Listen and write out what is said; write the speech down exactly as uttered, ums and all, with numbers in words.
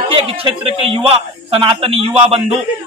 प्रत्येक क्षेत्र के युवा, सनातनी युवा बंधु।